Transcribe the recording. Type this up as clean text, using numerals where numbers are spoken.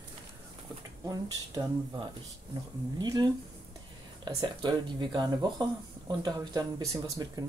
Gut, und dann war ich noch im Lidl. Da ist ja aktuell die vegane Woche und da habe ich dann ein bisschen was mitgenommen.